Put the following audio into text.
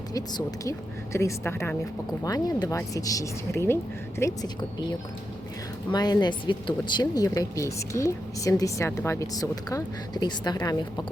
Відсотків, 300 грамів пакування, 26 гривень 30 копійок. Майонез від Торчин європейський, 72%, 300 грамів.